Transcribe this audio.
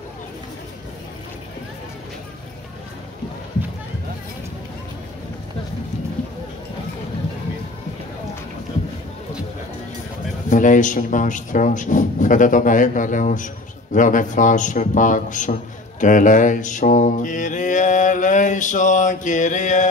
Ελέησον ημάς Θεός, κατά το μέγα έλεος, δεομεθά σου επάκουσον και ελέησον. Kyrie eleison, Kyrie.